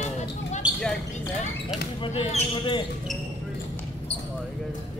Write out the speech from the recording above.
VIP, man. Happy birthday, happy birthday. Oh, you guys.